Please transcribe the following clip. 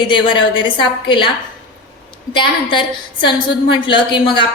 देवारा वगैरे साफ केला. त्यानंतर सणसूद म्हटलं की मग.